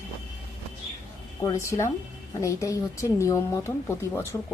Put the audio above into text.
করেছিলাম, মানে এইটাই হচ্ছে নিয়ম মতন প্রতি বছর।